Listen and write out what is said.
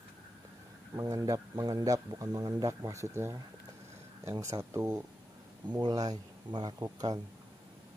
Mengendap, mengendap bukan mengendak maksudnya. Yang satu mulai melakukan.